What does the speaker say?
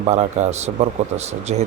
বারাকা আছে, বরকত আছে। যেহেতু।